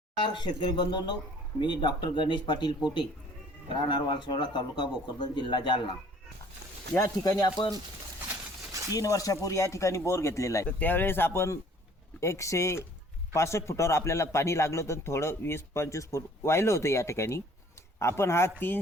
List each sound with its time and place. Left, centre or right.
0.2 s speech: left
6.9 s speech: left
8.9 s a man's voice: left
10.8 s speech: left
12.2 s a man's voice: left